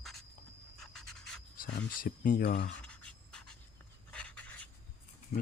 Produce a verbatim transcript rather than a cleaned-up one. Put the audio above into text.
สามสิบ มิยอ